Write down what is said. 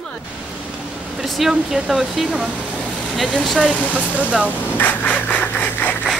При съемке этого фильма ни один шарик не пострадал.